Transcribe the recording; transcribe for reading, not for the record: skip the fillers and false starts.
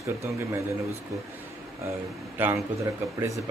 करता हूँ कि मैं जो है उसको टांग को ज़रा कपड़े से।